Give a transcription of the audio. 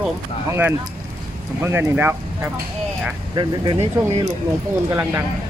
หลวงพ่อเงิน หลวงพ่อเงินอีกแล้ว ครับ นะ เดี๋ยวนี้ช่วงนี้หลวงพ่อเงินกำลังดัง